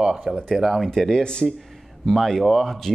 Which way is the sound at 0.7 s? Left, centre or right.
Centre.